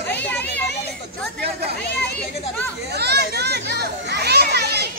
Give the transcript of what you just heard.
Ahí, ahí, ahí. Ahí, ahí. A la izquierda, a la derecha, a la derecha.